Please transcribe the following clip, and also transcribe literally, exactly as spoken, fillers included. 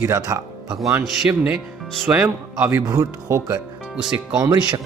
गिरा था। भगवान शिव ने स्वयं आविर्भूत होकर उसे कौमारी शक्ति।